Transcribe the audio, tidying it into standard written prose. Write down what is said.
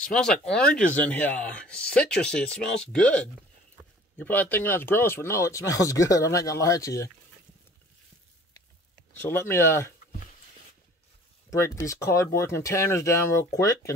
Smells like oranges in here. Citrusy. It smells good. You're probably thinking that's gross, but no, it smells good. I'm not gonna lie to you. So let me break these cardboard containers down real quick.